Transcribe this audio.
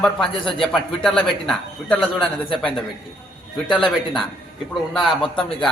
పనిచేసే చెప్పండి. ట్విట్టర్లో పెట్టిన, ట్విట్టర్లో చూడండి ఎంతసేపు అయిందో పెట్టి, ట్విట్టర్లో పెట్టిన. ఇప్పుడు ఉన్న మొత్తం ఇక.